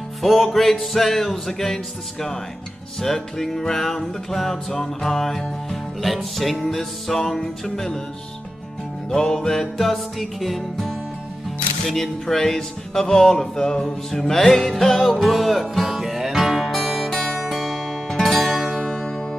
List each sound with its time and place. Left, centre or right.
0.2 s music: centre
9.1 s music: centre
17.1 s music: centre
17.4 s music: centre